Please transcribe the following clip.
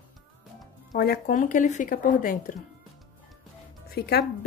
Olha como que ele fica por dentro. Fica